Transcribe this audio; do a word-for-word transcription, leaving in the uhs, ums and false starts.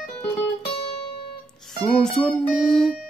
Soso mi.